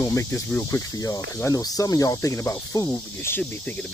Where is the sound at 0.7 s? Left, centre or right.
Left.